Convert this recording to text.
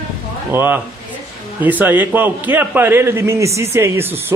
Ó, isso aí é qualquer aparelho de mini system, é isso.